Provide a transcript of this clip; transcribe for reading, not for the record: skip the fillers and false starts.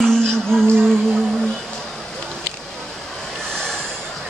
Lisboa.